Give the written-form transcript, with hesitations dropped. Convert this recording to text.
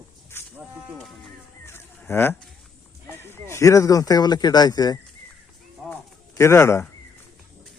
হ্যাঁ, সিরাজগঞ্জ থেকে বলে কেডা আইছে? কেডাটা?